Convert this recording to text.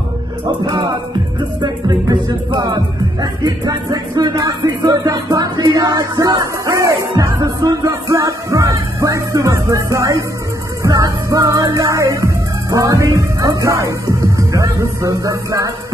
Auf hart, Respekt bringt mich in Fahrt. Es gibt kein Sex für Nazis und das Patriarchat. Hey, das ist unser Slut Pride. Weißt du, was das heißt? Slut for life, horny und heiß. Das ist unser Slut.